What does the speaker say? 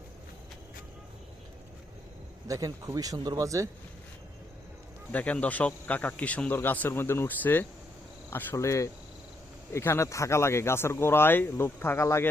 দেখেন খুবই সুন্দর বাজে। দেখেন দর্শক, কাকা কি সুন্দর গাছের মধ্যে উঠছে। আসলে এখানে থাকা লাগে, গাছের গোড়ায় লোক থাকা লাগে।